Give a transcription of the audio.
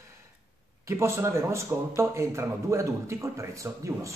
Che possono avere uno sconto, entrano due adulti col prezzo di uno solo.